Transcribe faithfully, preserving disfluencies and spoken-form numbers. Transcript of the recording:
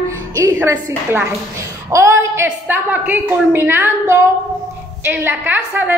Y reciclaje. Hoy estamos aquí culminando en la casa de